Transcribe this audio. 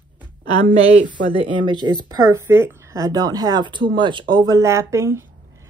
I made for the image is perfect. I don't have too much overlapping.